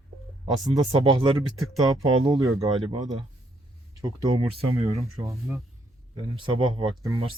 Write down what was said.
Aslında sabahları bir tık daha pahalı oluyor galiba da. Çok da umursamıyorum şu anda. Benim sabah vaktim var.